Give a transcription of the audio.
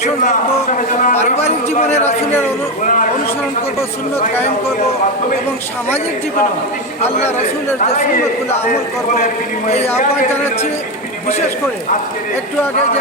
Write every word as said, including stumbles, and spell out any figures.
করব, পারিবারিক জীবনে রাসূলের অনু- অনুসরণ করব, সুন্নত কায়েম করব এবং সামাজিক জীবনে আল্লাহ রাসূলের যে সুন্নতগুলো আমল করব, এই আহ্বান জানাচ্ছি। বিশেষ করে একটু আগে যে।